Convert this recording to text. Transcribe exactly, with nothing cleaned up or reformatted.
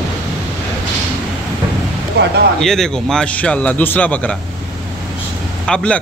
ये देखो माशाल्लाह दूसरा बकरा अबलक।